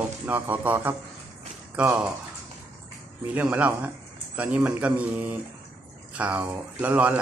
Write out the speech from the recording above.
นขกครับ ก็ มีเรื่องมาเล่าฮะ ตอนนี้มันก็มี ข่าวร้อนๆ